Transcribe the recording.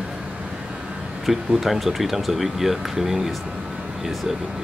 Two times or three times a week ear cleaning is.